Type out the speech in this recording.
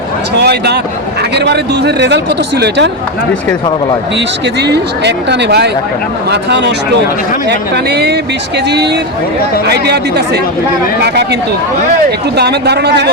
6 দাঁত। আগের বারে দুধের রেজাল্ট কত ছিল এটা? 20 কেজি সকালবেলায়। 20 কেজি এক টানে ভাই, মাথা নষ্ট। এক টানে 20 কেজির আইডিয়া দিতেছে কাকা, কিন্তু একটু দামের ধারণা দেবো।